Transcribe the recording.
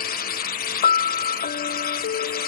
(no speech)